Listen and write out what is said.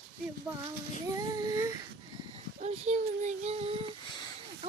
বাবা রে।